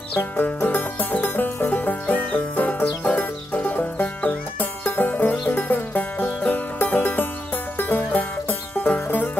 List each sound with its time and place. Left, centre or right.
0.4 s music: left